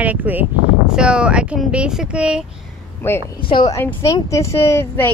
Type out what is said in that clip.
So I can basically, wait, so I think this is